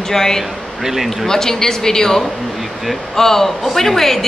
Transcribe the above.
Enjoyed Yeah, really enjoyed watching this video. Oh, by the way,